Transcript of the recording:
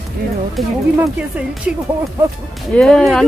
예, 어떻게 고기만 깨서 일찍 오고. 예.